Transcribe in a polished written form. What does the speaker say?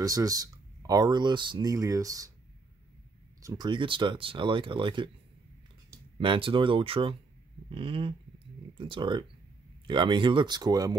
This is Aurelus Nilius. Some pretty good stats. I like it. Mantonoid Ultra. It's alright. Yeah, I mean, he looks cool. I'm